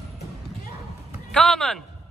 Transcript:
Carmen.